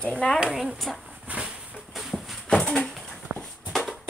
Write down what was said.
My ringtone.